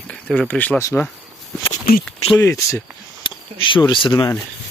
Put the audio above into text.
Ти вже прийшла сюди? Чоловіці, щуришся до мене.